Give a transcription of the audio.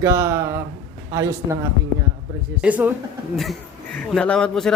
Ayos ng aking braces. So, salamat po, sir.